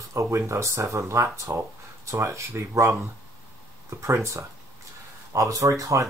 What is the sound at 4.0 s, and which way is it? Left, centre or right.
Speech, right.